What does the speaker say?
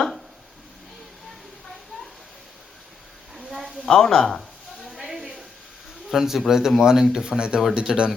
అవునా? ఫ్రెండ్స్, ఇప్పుడైతే morning tiffin అయితే వడ్డించడానికి.